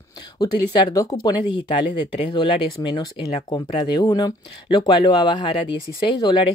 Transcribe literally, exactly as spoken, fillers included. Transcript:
Utilizar dos cupones digitales de tres dólares menos en la compra de uno, lo cual lo va a bajar a dieciséis dólares.